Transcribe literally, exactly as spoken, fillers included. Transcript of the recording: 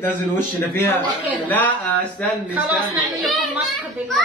نازل وشنا فيها. لا استني استني. خلاص نعمل لكم ماسك بال.